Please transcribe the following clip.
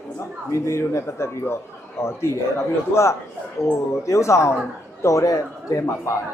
နော်မင်းသွေးတို့နဲ့ပတ်သက်ပြီးတော့ဟောတည်တယ်နောက်ပြီးတော့ သူကဟိုသရုပ်ဆောင်တော်တဲ့တဲမှာပါတယ်။